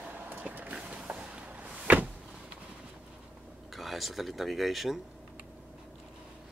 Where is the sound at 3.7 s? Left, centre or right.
Centre.